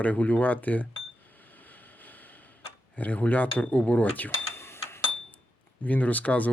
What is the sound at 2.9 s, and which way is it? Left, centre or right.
Speech, left.